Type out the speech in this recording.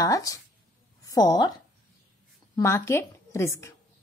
Charge for market risk.